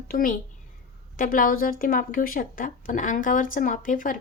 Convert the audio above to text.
तुम्ही त्या ब्लाऊजवरती माप घेऊ शकता, पण अंगावरचं माप हे.